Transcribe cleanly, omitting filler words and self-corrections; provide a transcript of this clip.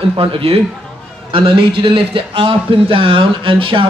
In front of you, and I need you to lift it up and down and shout.